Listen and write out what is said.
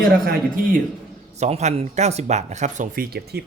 ราคาอยู่ที่ 2,090 บาทนะครับ ส่งฟรีเก็บที่